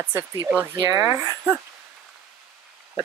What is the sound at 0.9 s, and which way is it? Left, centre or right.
Speech, right.